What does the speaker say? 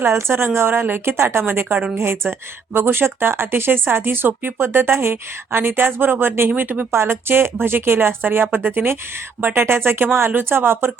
लालसर रंगावर आलं की ताटामध्ये काढून घ्यायचं. बघू शकता, अतिशय साधी सोपी पद्धत आहे आणि त्याचबरोबर नेहमी तुम्ही पालकचे भजे केले असतात, या पद्धतीने बटाट्याचा किंवा आलूचा वापर.